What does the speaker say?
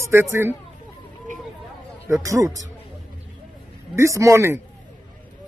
Stating the truth. This morning,